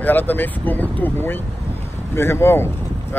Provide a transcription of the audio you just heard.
Ela também ficou muito ruim. Meu irmão,